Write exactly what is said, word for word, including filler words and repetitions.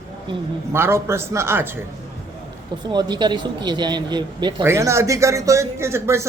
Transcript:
હમ હમ. મારો પ્રશ્ન આ છે. તો શું અધિકારી શું કહે છે અહીંયા જે બેઠા છે? અહીંયાના અધિકારી તો એ જ કહે છે કે ભાઈ.